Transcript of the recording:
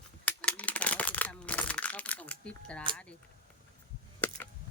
มันมีสาวจะทำไง เขาก็ต้องติดตราดิ